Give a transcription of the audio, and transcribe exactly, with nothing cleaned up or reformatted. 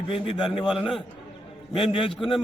అయిపోయింది. దాని వలన మేము చేసుకున్న.